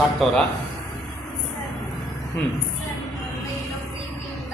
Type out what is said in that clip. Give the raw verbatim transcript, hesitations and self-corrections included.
ಸಾಕ್ತವ್ರಾ? ಹ್ಞೂ. ಸರ್, ಇರೋ ಪ್ರೀತಿಯಿಂದ.